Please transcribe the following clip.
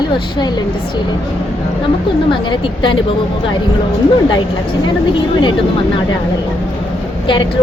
വർഷമായല്ലോ ഇൻഡസ്ട്രിയിൽ. നമുക്കൊന്നും അങ്ങനെ തിക്താനുഭവമോ കാര്യങ്ങളോ ഒന്നും ഉണ്ടായിട്ടില്ല. പക്ഷെ ഞാനൊന്ന് ഹീറോയിനായിട്ടൊന്നും വന്ന ഒരാളല്ല. ക്യാരക്ടർ.